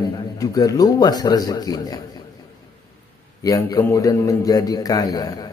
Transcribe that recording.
juga luas rezekinya, yang kemudian menjadi kaya.